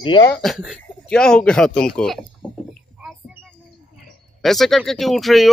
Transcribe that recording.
दिया क्या हो गया तुमको? ऐसे करके क्यों उठ रही हो?